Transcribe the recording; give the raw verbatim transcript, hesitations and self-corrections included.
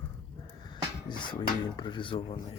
Зі своєї імпровізованої.